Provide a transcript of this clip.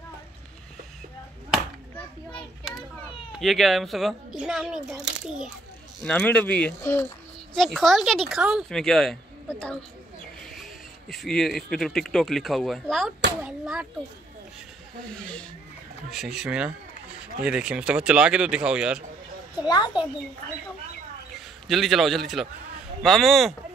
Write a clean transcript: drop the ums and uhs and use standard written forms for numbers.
ये क्या है मुस्तफ़ा? इनामी डब्बी है। इनामी डब्बी है। इसे खोल के दिखाऊं? इसमें क्या है बताऊं? इस पे तो टिकटॉक लिखा हुआ है। लाटू है, लाटू। इसमें ना ये देखिए मुस्तफ़ा, चला के तो दिखाओ यार। चला के दिखाओ। जल्दी चलाओ, जल्दी चलाओ मामू।